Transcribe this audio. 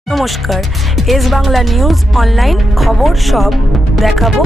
নমস্কার, S Bangla news online খবর সব দেখাবো।